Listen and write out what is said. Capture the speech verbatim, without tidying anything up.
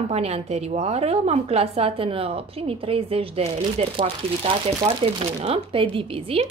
Campania anterioară m-am clasat în primii treizeci de lideri cu activitate foarte bună pe divizie.